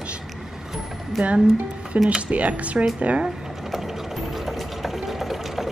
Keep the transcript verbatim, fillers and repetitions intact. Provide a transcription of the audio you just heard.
Then finish the X right there.